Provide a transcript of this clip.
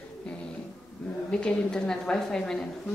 Бекер интернет, Wi-Fi менен.